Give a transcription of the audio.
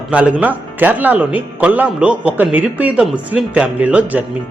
14న కేరళలోని కొల్లాంలో ఒక నిరుపేద ముస్లిం ఫ్యామిలీలో జన్మించారు.